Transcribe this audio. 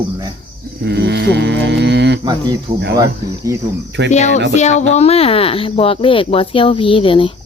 มนะ มา 4 ทุ่มเพราะว่าตี 4 ทุ่ม ช่วย เซียว แปลเนาะ เซียวบ่มาบอกเลขบ่เซียวผีเดี๋ยวนี้